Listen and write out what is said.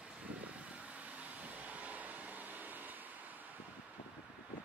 (no speech)